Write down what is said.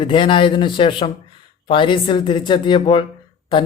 വിധേയനായതിനു ശേഷം പാരീസിൽ തിരിച്ചെത്തിയപ്പോൾ.